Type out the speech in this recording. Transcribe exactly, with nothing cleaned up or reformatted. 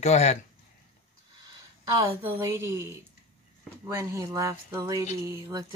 Go ahead. Uh, the lady, when he left, the lady looked.